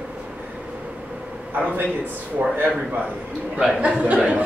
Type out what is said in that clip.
I don't think it's for everybody. Right.